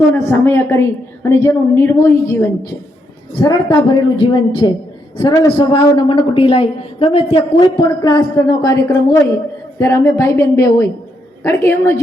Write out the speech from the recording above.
સામયા કરી અને જેનું નિર્મોહી જીવન છે, સરળતા ભરેલું જીવન છે, સરળ સ્વભાવના મનકુટીલાય. ગમે ત્યાં કોઈ પણ ક્લાસનો કાર્યક્રમ હોય ત્યારે અમે ભાઈ બહેન બે હોય, કારણ કે એમનો.